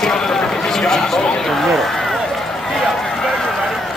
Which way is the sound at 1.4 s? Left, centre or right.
Centre.